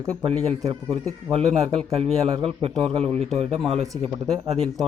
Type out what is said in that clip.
பள்ளிகள் திறப்பு குறித்து வல்லுநர்கள், கல்வியாளர்கள், பெற்றோர்கள் உள்ளிட்டோரிடம் ஆலோசிக்கப்பட்டது. அதில்.